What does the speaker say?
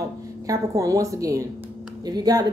Capricorn, once again, if you got the